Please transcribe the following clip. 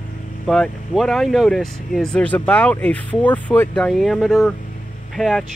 But what I notice is there's about a 4-foot diameter patch.